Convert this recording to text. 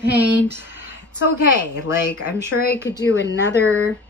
Paint, it's okay. Like, I'm sure I could do another